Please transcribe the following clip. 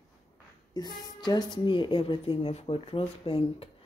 It's just near everything. We've got Rosebank,